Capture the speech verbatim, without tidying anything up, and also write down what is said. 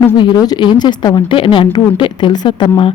నువ్వు ఈరోజు ఏం చేస్తావంటే అని అంటూ ఉంటే, తెలుసత్తమ్మా.